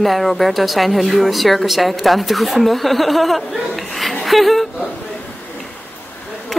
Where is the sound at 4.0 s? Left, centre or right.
Centre.